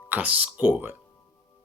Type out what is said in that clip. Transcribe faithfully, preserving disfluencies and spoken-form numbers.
Казкове.